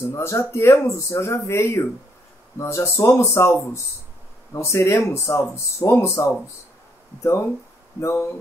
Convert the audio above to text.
Nós já temos, o Senhor já veio. Nós já somos salvos. Não seremos salvos, somos salvos. Então, não.